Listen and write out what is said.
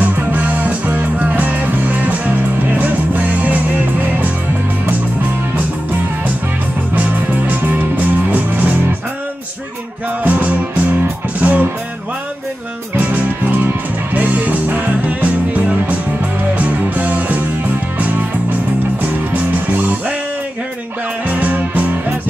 Flowers bloom like madness in the spring. Sun streaking cold, old man wandering lonely, takes his time, the only way he knows. Leg hurting bad as